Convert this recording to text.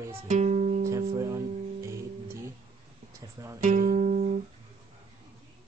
Eraser. 10th fret on A, D, 10th fret on A.